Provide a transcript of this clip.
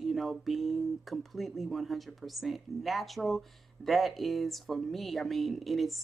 You know, being completely 100% natural. That is for me, I mean, in its